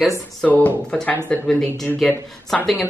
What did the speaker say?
So for times that when they do get something in